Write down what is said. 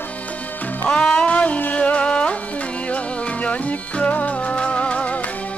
Ayah yang nyanyikan.